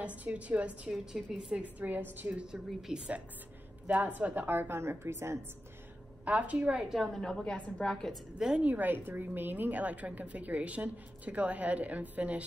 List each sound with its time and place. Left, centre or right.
0.0 s a woman's voice: centre
0.9 s a woman's voice: centre
1.5 s a woman's voice: right
2.2 s a woman's voice: centre; by 5.4 s right
6.2 s a woman's voice: centre
7.0 s a woman's voice: centre
8.4 s a woman's voice: centre